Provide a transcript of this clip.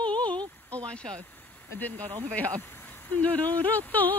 Oh, I show. I didn't go all the way up.